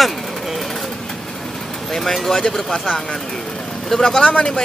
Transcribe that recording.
Remango aja berpasangan gitu. Udah berapa lama nih Mbak?